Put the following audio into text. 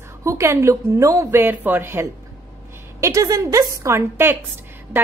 who can look nowhere for help. It is in this context that